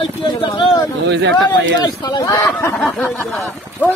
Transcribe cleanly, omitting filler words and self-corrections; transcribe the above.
ওই যে একটা পাইয়ে।